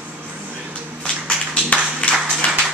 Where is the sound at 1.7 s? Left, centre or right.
Left.